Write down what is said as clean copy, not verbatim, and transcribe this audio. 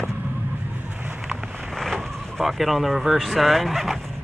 Pocket on the reverse side.